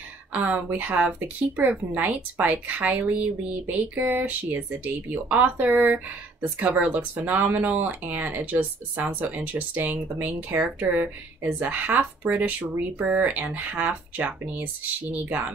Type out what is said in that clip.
We have The Keeper of Night by Kylie Lee Baker. She is a debut author. This cover looks phenomenal and it just sounds so interesting. The main character is a half British Reaper and half Japanese Shinigami.